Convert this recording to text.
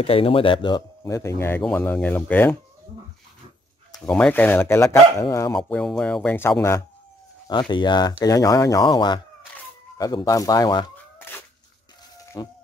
Cây nó mới đẹp được. Nếu thì nghề của mình là nghề làm kiểng. Còn mấy cây này là cây lá cách ở mọc ven sông nè. Đó thì cây nhỏ nhỏ nhỏ nhỏ không à, cỡ cầm tay mà.